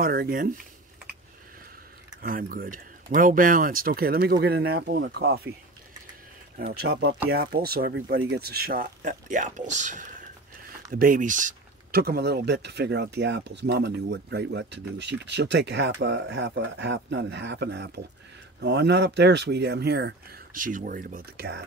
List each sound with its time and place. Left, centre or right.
0.0 s speech: right
2.2 s speech: right
6.8 s speech: right